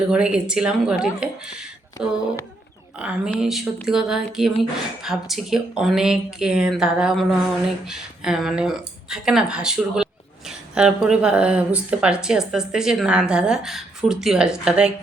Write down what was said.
ঘরে গেছিলাম গুয়াহাটিতে। তো আমি সত্যি কথা কি, আমি ভাবছি কি অনেক দাদা মনে হয় অনেক মানে থাকে না ভাসুর বলে। তারপরে বুঝতে পারছি আস্তে আস্তে যে না, দাদা ফুর্তিবাজ, দাদা।